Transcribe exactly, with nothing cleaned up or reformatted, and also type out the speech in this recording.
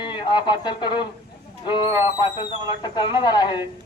पाचलकडून जो अ, पाचलचा मला वाटतं कर्णधार आहे.